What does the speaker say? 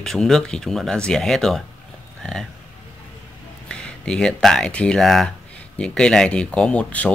Xuống nước thì chúng nó đã rỉa hết rồi. Đấy. Thì hiện tại thì là những cây này thì có một số.